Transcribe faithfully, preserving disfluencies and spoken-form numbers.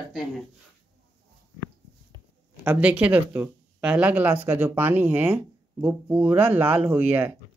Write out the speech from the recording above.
करते हैं। अब देखिए दोस्तों, पहला गिलास का जो पानी है वो पूरा लाल हो गया है।